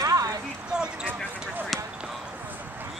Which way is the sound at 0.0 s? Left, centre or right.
Right.